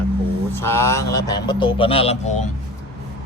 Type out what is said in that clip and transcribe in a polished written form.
หูช้างและแผงประตูเปิดหน้าลำโพง